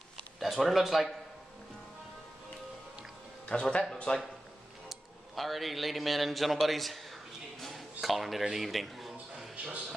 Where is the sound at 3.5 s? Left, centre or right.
Left.